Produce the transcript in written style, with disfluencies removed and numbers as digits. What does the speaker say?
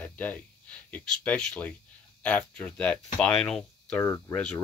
Day, especially after that final third resurrection.